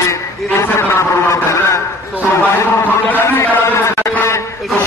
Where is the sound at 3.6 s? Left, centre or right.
Left.